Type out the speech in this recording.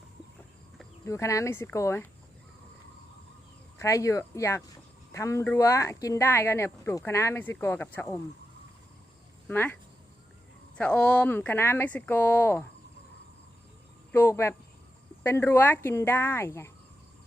ดูคะน้าเม็กซิโกไหม ใครอยู่อยากทำรั้วกินได้ก็เนี่ยปลูกคะน้าเม็กซิโกกับชะอม มะ ชะอมคะน้าเม็กซิโก ปลูกแบบ เป็นรั้วกินได้ไง